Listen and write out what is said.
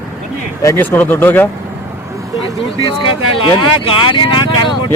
ಹೆಂಗೆ ಇಸ್ಕೊಡೋ ದುಡ್ಡೋಗ? ದುಡ್ಡು ಇಸ್ಕೊತಾ ಇಲ್ಲ, ಗಾಡಿನ.